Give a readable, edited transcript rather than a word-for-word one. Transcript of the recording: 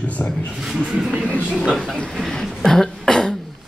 Заміж.